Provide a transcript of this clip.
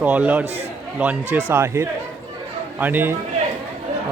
Trollers, launches आहेत आणि.